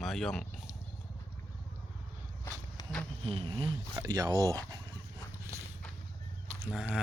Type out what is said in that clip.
มาย่อง พะเยา น่า